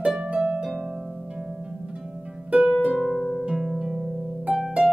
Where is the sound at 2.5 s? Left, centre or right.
Right.